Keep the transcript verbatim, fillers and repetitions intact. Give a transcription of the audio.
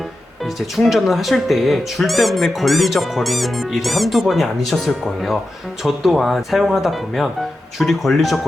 이제 충전을 하실 때에 줄 때문에 걸리적 거리는 일이 한두 번이 아니셨을 거예요. 저 또한 사용하다 보면 줄이 걸리적.